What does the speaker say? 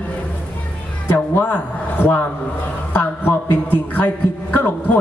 จะว่าความตามความเป็นจริงใครผิดก็ลงโทษ